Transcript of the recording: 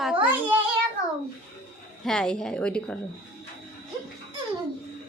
হ্যাঁ হ্যাঁ, ওইটি করো।